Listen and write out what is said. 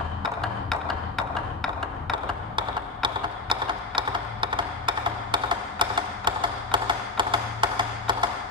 (no speech)